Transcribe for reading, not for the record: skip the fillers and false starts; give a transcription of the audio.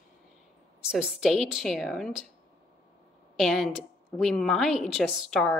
So stay tuned, and we might just start.